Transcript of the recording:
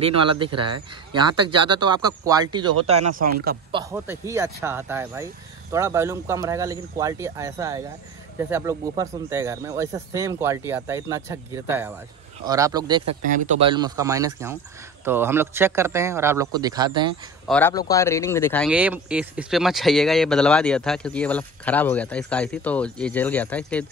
Green वाला दिख रहा है, यहाँ तक ज़्यादा तो आपका क्वालिटी जो होता है ना साउंड का बहुत ही अच्छा आता है भाई। थोड़ा वॉल्यूम कम रहेगा लेकिन क्वालिटी ऐसा आएगा जैसे आप लोग वूफर सुनते हैं घर में, वैसे सेम क्वालिटी आता है, इतना अच्छा गिरता है आवाज़। और आप लोग देख सकते हैं अभी तो वॉल्यूम उसका माइनस किया हूँ, तो हम लोग चेक करते हैं और आप लोग को दिखाते हैं और आप लोग को रीडिंग भी दिखाएंगे। ये इस पर मत चाहिएगा, ये बदलवा दिया था क्योंकि ये वाला ख़राब हो गया था इसका आईसी, तो ये जल गया था इसलिए।